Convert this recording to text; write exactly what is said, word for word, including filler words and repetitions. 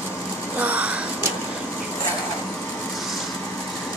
啊。